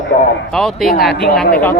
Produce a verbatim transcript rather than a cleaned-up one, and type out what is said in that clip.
เขาตีหน้าตีหลังเลยเขา